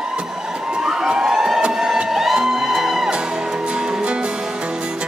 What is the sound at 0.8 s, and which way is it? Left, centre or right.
Music, centre.